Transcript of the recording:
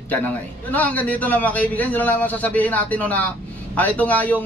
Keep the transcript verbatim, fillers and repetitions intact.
Ka na nga eh. Yun, no, hanggang dito na mga kaibigan, yun lang naman sasabihin natin no, na ah, ito nga yung